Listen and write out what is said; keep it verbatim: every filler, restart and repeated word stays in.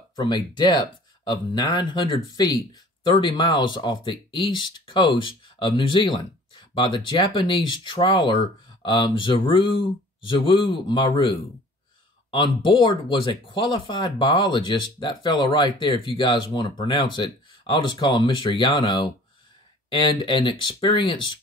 From a depth of nine hundred feet, thirty miles off the east coast of New Zealand, by the Japanese trawler um, Zaru, Zawu Maru. On board was a qualified biologist, that fellow right there, if you guys want to pronounce it, I'll just call him Mister Yano, and an experienced